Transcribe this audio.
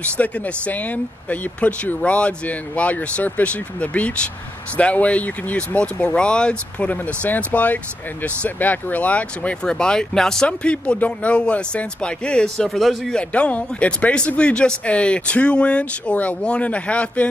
You stick in the sand that you put your rods in while you're surf fishing from the beach. So that way you can use multiple rods, put them in the sandspikes, and just sit back and relax and wait for a bite. Now, some people don't know what a sandspike is, so for those of you that don't, it's basically just a 2-inch or a 1.5-inch